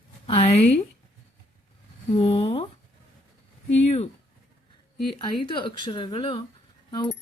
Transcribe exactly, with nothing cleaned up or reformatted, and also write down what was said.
I O U. ಈ ಐದು ಅಕ್ಷರಗಳು ನಾವು.